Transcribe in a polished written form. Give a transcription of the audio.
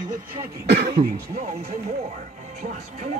With checking, savings, loans, and more. Plus,